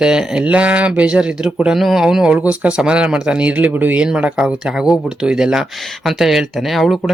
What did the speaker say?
ಎಲ್ಲ ಬೇಜಾರಿದ್ರು ಕೂಡ ಅವನು ಅವಳಿಗೋಸ್ಕರ ಸಮಾಧಾನ ಮಾಡ್ತಾನೆ. ಇರಲಿ ಬಿಡು, ಏನು ಮಾಡೋಕ್ಕಾಗುತ್ತೆ, ಆಗೋಗ್ಬಿಡ್ತು ಇದೆಲ್ಲ ಅಂತ ಹೇಳ್ತಾನೆ. ಅವಳು ಕೂಡ.